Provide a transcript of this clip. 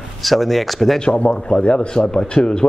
So in the exponential, I'll multiply the other side by 2 as well.